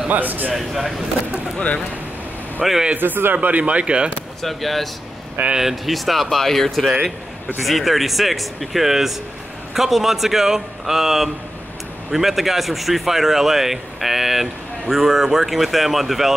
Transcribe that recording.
Must. Yeah, exactly. Whatever. Well, anyways, this is our buddy Micah. What's up, guys? And he stopped by here today with his E36 because a couple months ago, we met the guys from Streetfighter LA, and we were working with them on developing.